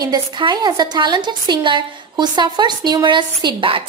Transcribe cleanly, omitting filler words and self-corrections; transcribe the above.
In the sky as a talented singer who suffers numerous setbacks.